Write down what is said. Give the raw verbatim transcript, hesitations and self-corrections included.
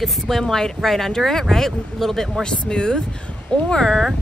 Could swim right, right under it, right? A little bit more smooth. Or